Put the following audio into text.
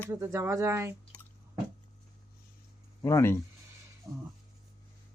সাথে যাওয়া যায়। ওরা নেই।